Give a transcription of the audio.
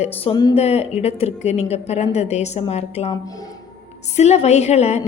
சொந்த இடத்திற்கு, நீங்கள் பிறந்த தேசமாக இருக்கலாம். சில வைகளை.